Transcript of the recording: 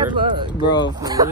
Look. Bro, for real.